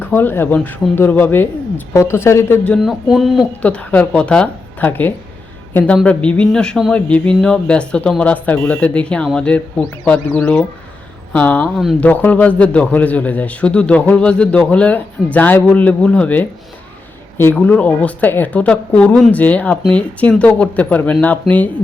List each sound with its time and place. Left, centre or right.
0.0 s a man's voice: centre